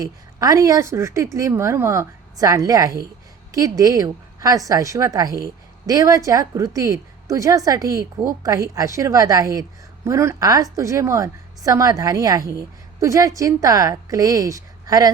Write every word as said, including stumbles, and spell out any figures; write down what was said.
आणि या सृष्टीतली मर्म जाणले आहे की देव हा शाश्वत आहे. देवाच्या कृतीत तुझ्यासाठी खूप काही आशीर्वाद आहेत, म्हणून आज तुझे मन समाधानी आहे. तुझ्या चिंता, क्लेश हरण.